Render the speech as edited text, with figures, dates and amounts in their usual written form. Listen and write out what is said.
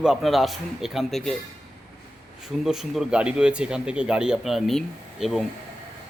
আপনারা আসুন, এখান থেকে সুন্দর সুন্দর গাড়ি রয়েছে, এখান থেকে গাড়ি আপনারা নিন এবং।